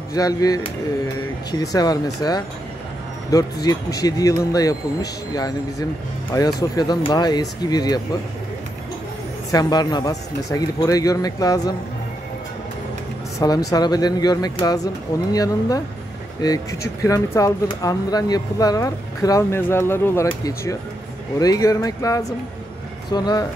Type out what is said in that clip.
Güzel bir kilise var mesela. 477 yılında yapılmış. Yani bizim Ayasofya'dan daha eski bir yapı. Saint Barnabas. Mesela gidip orayı görmek lazım. Salamis harabelerini görmek lazım. Onun yanında küçük piramit andıran yapılar var. Kral mezarları olarak geçiyor. Orayı görmek lazım. Sonra